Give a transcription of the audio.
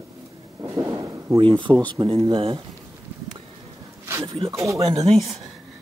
Reinforcement in there. And if we look all the way underneath,